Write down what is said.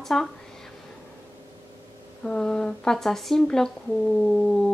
Fața simplă cu